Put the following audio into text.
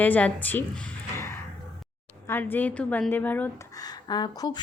যাচ্ছি। আর যেহেতু বন্দে ভারত খুব।